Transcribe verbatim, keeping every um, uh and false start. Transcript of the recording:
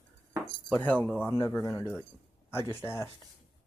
But hell no, I'm never gonna do it. I just asked.